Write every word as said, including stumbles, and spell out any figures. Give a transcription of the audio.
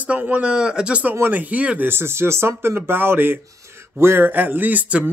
Don't wanna, I just don't wanna hear this. It's just something about it where, at least to